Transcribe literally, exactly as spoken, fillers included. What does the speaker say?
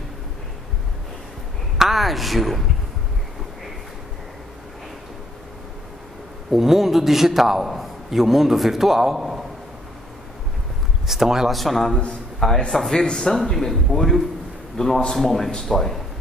Ágil. O mundo digital e o mundo virtual estão relacionados a essa versão de Mercúrio do nosso momento histórico.